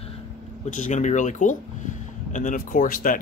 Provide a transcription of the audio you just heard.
which is going to be really cool. And then, of course, that